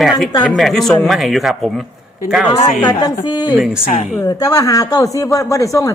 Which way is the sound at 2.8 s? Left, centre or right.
Left.